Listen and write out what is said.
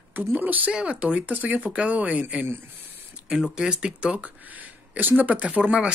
Pues no lo sé, vato. Ahorita estoy enfocado en lo que es TikTok. Es una plataforma.